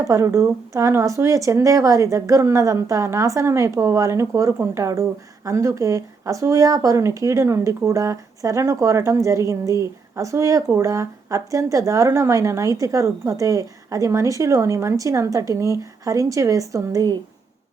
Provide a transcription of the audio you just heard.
పరుడు తాను అసూయ చెందేవారి దగ్గరున్నదంతా నాశనమైపోవాలని కోరుకుంటాడు. అందుకే అసూయాపరుని కీడు నుండి కూడా శరణు కోరటం జరిగింది. అసూయ కూడా అత్యంత దారుణమైన నైతిక రుగ్మతే. అది మనిషిలోని మంచినంతటినీ హరించివేస్తుంది.